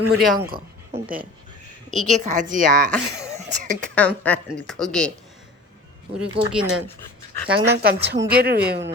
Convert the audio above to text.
무리한 거. 근데 이게 가지야. 잠깐만, 거기 우리 고기는 장난감 1000개를 외우는.